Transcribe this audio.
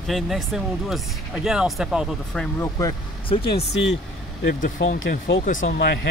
Okay, next thing we'll do is, again, I'll step out of the frame real quick so you can see if the phone can focus on my